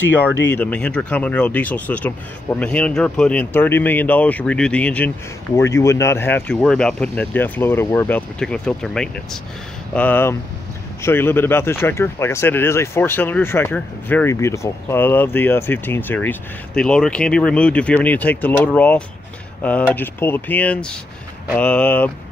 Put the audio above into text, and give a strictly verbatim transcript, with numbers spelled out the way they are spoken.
C R D, the Mahindra Common Rail Diesel System, where Mahindra put in thirty million dollars to redo the engine, where you would not have to worry about putting that D E F load or worry about the particular filter maintenance. Um, show you a little bit about this tractor. Like I said, it is a four-cylinder tractor. Very beautiful. I love the uh, fifteen series. The loader can be removed if you ever need to take the loader off. Uh, just pull the pins. Uh,